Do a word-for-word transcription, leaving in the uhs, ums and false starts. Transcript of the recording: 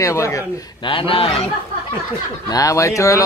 ના ના ના, વચ્ચે.